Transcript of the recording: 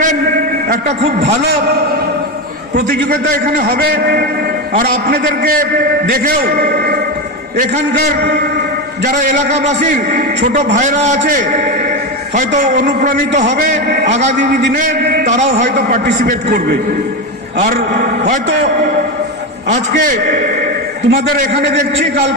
একটা খুব ভালো প্রতিযোগিতা এখানে হবে। আর আপনাদেরকে দেখেও এখানকার যারা এলাকাবাসীর ছোট ভাইরা আছে হয়তো অনুপ্রাণিত হবে, আগামী দিনে তারাও হয়তো পার্টিসিপেট করবে। আর হয়তো আজকে তোমাদের এখানে দেখছি, কাল।